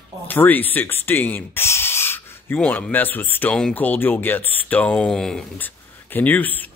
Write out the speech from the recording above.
316. Psh, you want to mess with Stone Cold, you'll get stoned. Can you